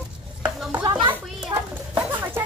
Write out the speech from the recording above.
Lembut ya.